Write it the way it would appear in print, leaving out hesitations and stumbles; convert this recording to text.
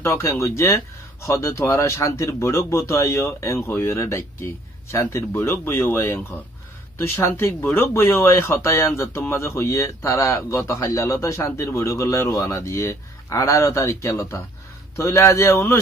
Tok en goijjé, hóde tuáñra cántir boiçók boito aiyó, en hoiyóre dhaikké. Cántir boiçók boiyó wai en hoór. Toi cántir boiçók boiyó wai hotá yián zettór mazé hoiyé, tará goto hailla lota cántir boiçókolla ruwana diyé, 18 tarikká lota. Tóile aziya 19